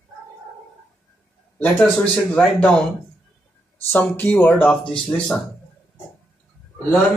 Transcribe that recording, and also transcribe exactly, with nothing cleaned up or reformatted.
Let us we should write down some keyword of this lesson. Learn.